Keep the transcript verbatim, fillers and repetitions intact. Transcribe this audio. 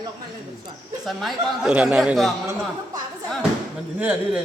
สมัยก่อนเขา ตัวนั้นน่ะไม่ เรียกตองมันมา มันเนี่ยนี่เลย